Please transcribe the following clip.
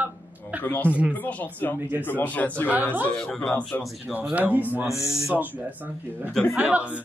On commence gentil, hein. On commence gentil, ouais, on commence je pense qu'il doit en faire au moins 100. Je suis à 5. Il doit faire.